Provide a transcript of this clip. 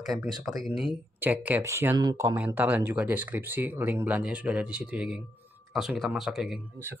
Camping seperti ini, cek caption, komentar, dan juga deskripsi, link belanjanya sudah ada di situ ya, geng. Langsung kita masak ya, geng.